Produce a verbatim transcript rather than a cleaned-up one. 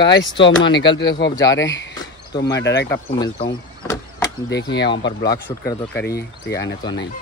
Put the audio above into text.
Guys तो हम ना निकलते देखो अब जा रहे हैं, तो मैं डायरेक्ट आपको मिलता हूँ। देखेंगे वहाँ पर ब्लॉग शूट कर तो करेंगे तो आने तो नहीं।